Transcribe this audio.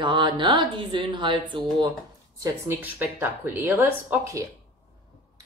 Ja, ne, die sehen halt so, ist jetzt nichts Spektakuläres. Okay.